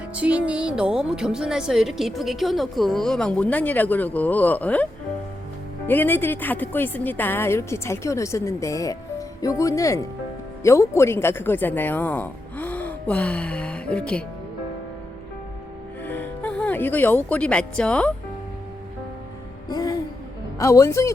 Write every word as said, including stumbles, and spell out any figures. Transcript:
주인이 너무 겸손하셔요. 이렇게 이쁘게 키워놓고 막 못난이라 그러고, 어? 얘네들이 다 듣고 있습니다. 이렇게 잘 키워놓으셨는데 요거는 여우꼬리인가 그거잖아요. 와, 이렇게. 아하, 이거 여우꼬리 맞죠? 야. 아, 원숭이.